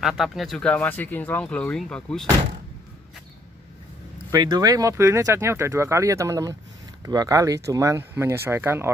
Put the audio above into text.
Atapnya juga masih kinclong, glowing, bagus. By the way, mobil ini catnya udah dua kali ya teman-teman. Dua kali, cuman menyesuaikan.